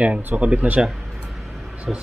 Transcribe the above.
Yan, so kabit na siya. So